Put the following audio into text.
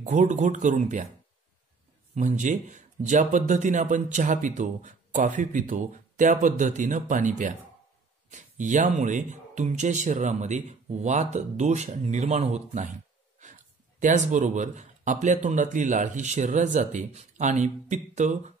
घोट घोट करून प्या. म्हणजे ज्या पद्धतीने आपण चहा पितो, कॉफी पितो, त्या पद्धतीनं पाणी प्या. यामुळे तुमच्या शरीरामध्ये वात दोष निर्माण होत नाही. त्याचबरोबर आपल्या तोंडातली लाळ ही शरीरात जाते आणि पित्त,